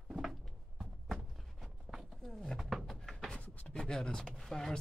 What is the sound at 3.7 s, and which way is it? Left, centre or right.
Speech, centre.